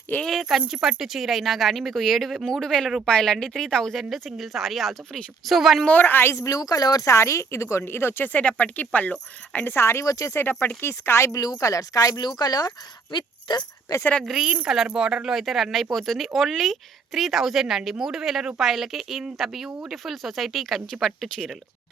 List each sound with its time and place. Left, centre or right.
0.3 s speech: centre
5.9 s speech: left
6.3 s speech: left
9.6 s speech: left
10.3 s speech: left
11.6 s speech: left
13.9 s speech: left
14.3 s speech: centre